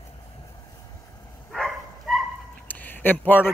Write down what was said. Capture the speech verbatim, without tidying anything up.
And part of